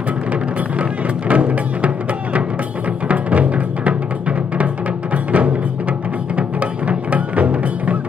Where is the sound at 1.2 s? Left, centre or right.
Right.